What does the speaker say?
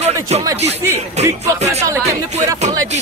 রোডে জমাই দিছি, বিট বক্সে তালে কেমনে কইরা ফালাই।